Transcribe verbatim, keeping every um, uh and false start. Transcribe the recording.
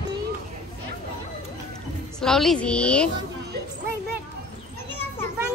Slowly, Z. Wait, wait.